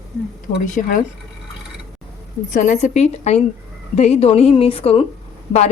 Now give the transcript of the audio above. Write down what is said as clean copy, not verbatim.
थोडीशी हळद, चण्याचं पीठ आणि दही दोन्ही मिक्स करून बारीक.